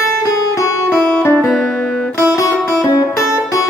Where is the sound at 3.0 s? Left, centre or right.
Left.